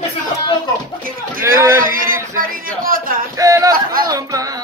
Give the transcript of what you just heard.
Que le vaya bien en Parinacota. Que los cumpla.